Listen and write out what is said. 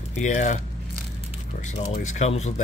Yeah, of course it always comes with the